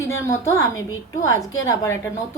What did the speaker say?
দিনের মতো আমি বিট্টু আজকের আবার একটা নতুন।